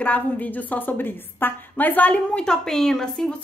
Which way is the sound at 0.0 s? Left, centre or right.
Left.